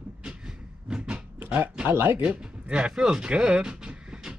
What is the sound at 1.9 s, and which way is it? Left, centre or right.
Speech, right.